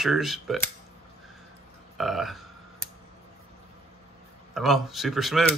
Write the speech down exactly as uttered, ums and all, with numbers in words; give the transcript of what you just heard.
But uh, I don't know, super smooth.